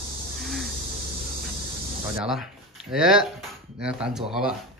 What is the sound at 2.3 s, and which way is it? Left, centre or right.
Speech, centre.